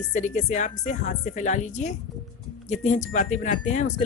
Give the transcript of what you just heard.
इस तरीके से आप इसे हाथ से फैला लीजिए। जितनी हम चपाती बनाते हैं उसके।